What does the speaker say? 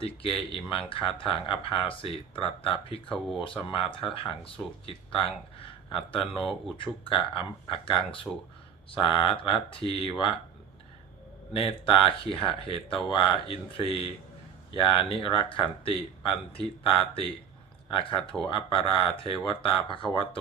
Santike imaṃ gāthaṃ abhāsi: Tatra bhikkhavo samādahaṃsu, cittaṃ attano ujukamakaṃsu, sārathīva nettāni gahetvā, indriyāni rakkhanti paṇḍitāti. Atha kho aparā devatā bhagavato